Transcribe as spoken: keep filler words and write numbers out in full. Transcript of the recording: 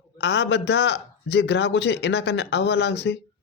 આ બધા જે ગ્રાહકો છે એના કારણે આવવા લાગશે.